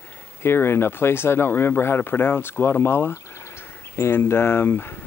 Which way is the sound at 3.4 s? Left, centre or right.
Left.